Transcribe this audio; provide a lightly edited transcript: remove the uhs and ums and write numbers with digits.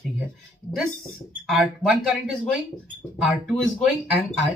है। This R1 current is going, R2 is going and I.